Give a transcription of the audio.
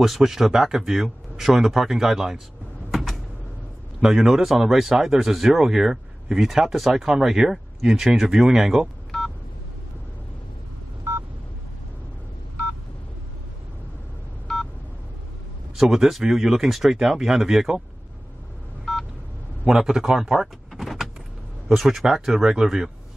We'll switch to a backup view showing the parking guidelines. Now you notice on the right side there's a zero here. If you tap this icon right here, you can change the viewing angle. So with this view, you're looking straight down behind the vehicle. When I put the car in park, it'll switch back to the regular view.